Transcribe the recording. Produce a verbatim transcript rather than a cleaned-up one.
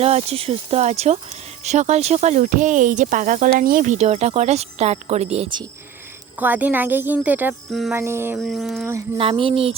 আছো, সুস্থ আছো। সকাল সকাল উঠে এই যে পাকা কলা নিয়ে ভিডিওটা করা স্টার্ট করে দিয়েছি। কদিন আগে কিন্তু এটা মানে নামিয়ে নিয়েছি।